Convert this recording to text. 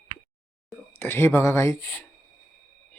तर हे बघा गाईज.